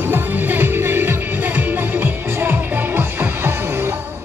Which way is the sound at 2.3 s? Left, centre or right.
Right.